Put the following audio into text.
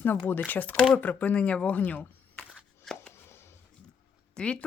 Буде часткове припинення вогню.